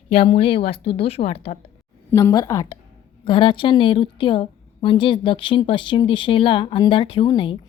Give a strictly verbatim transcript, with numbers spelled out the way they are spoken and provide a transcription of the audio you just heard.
यामुळे वास्तुदोष वाढतात. नंबर आठ, घराच्या नैऋत्य म्हणजेच दक्षिण पश्चिम दिशेला अंधार ठेवू नये.